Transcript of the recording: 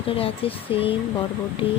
ভিতরে আছে সিম, বরবটি।